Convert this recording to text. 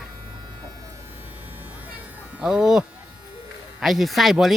โอ้ ไผสิใส่บริ